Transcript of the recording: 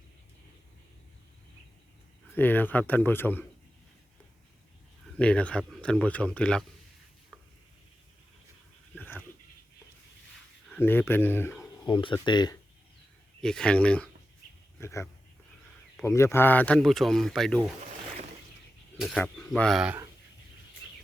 นี่นะครับท่านผู้ชม นี่นะครับ ท่านผู้ชมที่รัก นะครับ อันนี้เป็นโฮมสเตย์ อีกแห่งหนึ่ง นะครับ ผมจะพาท่านผู้ชมไปดู นะครับว่า